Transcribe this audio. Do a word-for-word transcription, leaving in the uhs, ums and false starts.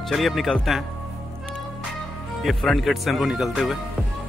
चलिए अब निकलते हैं। ये फ्रंट गेट से हम लोग निकलते हुए।